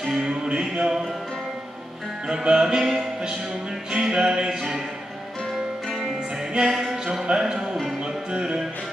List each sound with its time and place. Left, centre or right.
0.1 s music: centre
2.2 s music: right
5.9 s music: centre
7.2 s music: right